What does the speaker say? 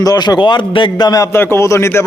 দর্শক, অর্ধেক দামে আপনার কবুতর নিতে।